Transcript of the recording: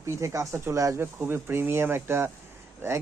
পিঠে কাজটা চলে আসবে, খুবই প্রিমিয়াম একটা।